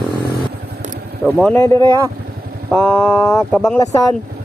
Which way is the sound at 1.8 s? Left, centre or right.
Centre.